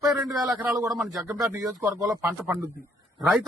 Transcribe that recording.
32,000 ఎకరాలు కూడా మన జగ్గంపేట నియోజకవర్గంలో పంట పండుద్ది. రైతు.